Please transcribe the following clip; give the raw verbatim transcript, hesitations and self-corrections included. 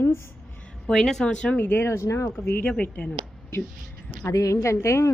పోయిన సంవత్సరం ఇదే రోజున ఒక వీడియో పెట్టాను. అది ఏంటంటే.